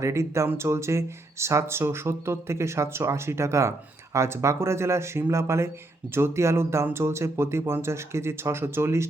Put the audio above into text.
রেডির দাম চলছে 770 থেকে 780 টাকা। আজ বাঁকুড়া জেলার সিমলাপালে জ্যোতি আলুর দাম চলছে প্রতি 50 কেজি 640।